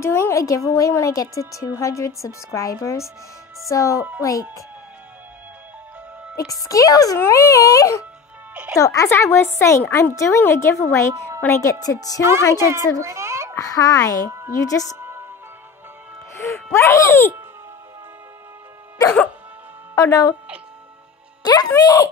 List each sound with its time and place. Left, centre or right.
0.0 s a woman's voice: left
6.7 s a woman's voice: left
11.8 s a woman's voice: left
12.5 s a child's voice: right
13.0 s a sound: right
13.6 s a woman's voice: left
14.9 s music: right
16.3 s music: left
16.7 s speech: left
20.0 s a woman's voice: left
21.4 s a woman's voice: left